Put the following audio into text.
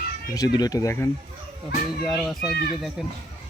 এপাশে দুটো একটা দেখেন। তারপরে এই যে আরো আছে, দিকে দেখেন।